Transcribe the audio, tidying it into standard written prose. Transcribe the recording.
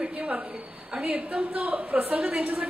मिठी मारली आणि एकदम तो प्रसंग त्यांच्यासाठी.